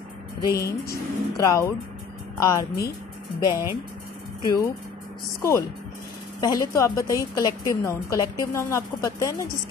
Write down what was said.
Range, crowd, army, band, troop, school. पहले तो आप बताइए collective noun. Collective noun आपको पता है ना, जिसके